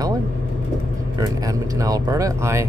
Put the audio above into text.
Allen here in Edmonton, Alberta. I